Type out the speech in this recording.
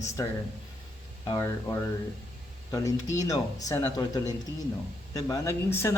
Mr. or Tolentino, Senator Tolentino, 'di ba? Naging